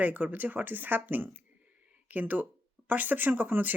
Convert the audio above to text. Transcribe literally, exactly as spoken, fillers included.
Try করবে যে what is happening, কিন্তু পারসেপশন কখনো।